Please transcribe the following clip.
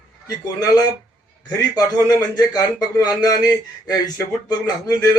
की कोणाला घरी पाठवणं म्हणजे कान पकडून आणणं आणि शेपूट पकडून हाकलून देणं.